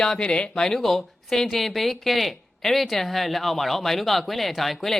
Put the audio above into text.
ဖြစ်တဲ့မိုင်နူကိုစင်တင်ပေးခဲ့တဲ့အဲရစ်တန်ဟတ်လက်အောက်မှာတော့မိုင်နူကကွင်းလယ်တိုင်းကွင်းလယ်